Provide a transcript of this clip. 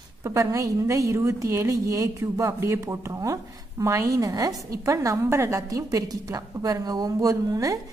இப்போ பாருங்கள், இந்த 27 ஏ கியூபை அப்படியே போட்டுரும். மைனஸ் இப்போ நம்பர் எல்லாத்தையும் பெருக்கிக்கலாம். இப்போ பாருங்கள், 9 3.